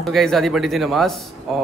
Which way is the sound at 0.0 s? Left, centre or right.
Centre.